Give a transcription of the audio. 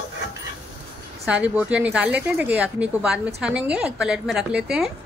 सारी बोटियाँ निकाल लेते हैं। देखिए यखनी को बाद में छानेंगे, एक प्लेट में रख लेते हैं।